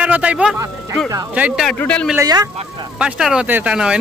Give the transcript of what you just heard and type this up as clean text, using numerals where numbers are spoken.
রথ আইব? চারটা, টোটাল মিলাইয়া পাঁচটা রথে টানা হয়।